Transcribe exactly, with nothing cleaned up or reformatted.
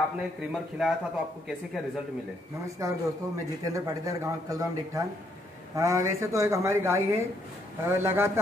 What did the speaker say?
आपने क्रीमर खिलाया था तो आपको कैसे क्या रिजल्ट मिले? नमस्कार दोस्तों, मैं जितेंद्र पाटीदार, गांव कलदान डिकठान। वैसे तो एक हमारी गाय है, लगातार।